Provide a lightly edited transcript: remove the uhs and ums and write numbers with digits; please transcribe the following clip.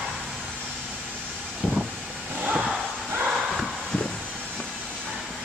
(no speech)